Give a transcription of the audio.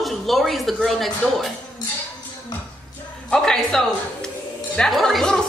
You, Lori is the girl next door. Okay, so that's a little.